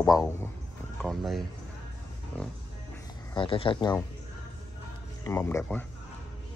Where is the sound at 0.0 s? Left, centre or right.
Centre.